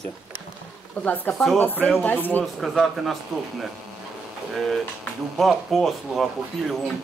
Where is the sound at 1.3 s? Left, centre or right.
Centre.